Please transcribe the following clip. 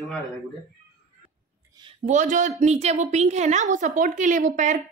वो जो नीचे वो पिंक है ना, वो सपोर्ट के लिए, वो पैर।